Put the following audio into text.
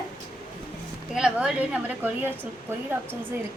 ஓகேங்களா? World wide நம்ம courier ஆப்ஷன்ஸும் இருக்குது.